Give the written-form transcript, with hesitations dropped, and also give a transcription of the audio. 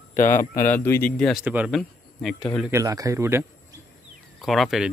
এটা আপনারা দুই দিক দিয়ে আসতে পারবেন। একটা হলো গিয়ে লাখাই রোডে খরাপের।